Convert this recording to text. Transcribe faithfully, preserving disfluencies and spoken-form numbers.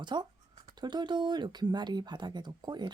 그래서 돌돌돌 요 김말이 바닥에 놓고 얘를.